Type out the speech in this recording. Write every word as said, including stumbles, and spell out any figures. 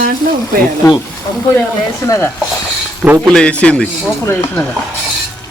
ఉప్పు. ఉప్పు వేసినగా. పోపులో వేసింది. పోపులు వేసినగా.